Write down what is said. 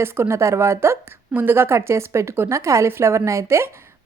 చేసుకున్న తర్వాత ముందుగా కట్ చేసి పెట్టుకున్న కాలీఫ్లవర్ని అయితే